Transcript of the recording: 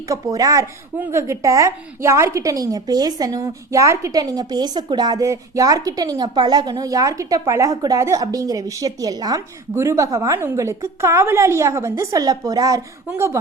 போறார். உங்ககிட்ட யார்கிட்ட நீங்க பேசணும், யார்கிட்ட நீங்க பேசக்கூடாது, யார்கிட்ட நீங்க பழகணும், யார்கிட்ட பழகக்கூடாது அப்படிங்கிற விஷயத்தையெல்லாம் குரு பகவான் உங்களுக்கு காவலாளியாக வந்து சொல்ல போறார். உங்க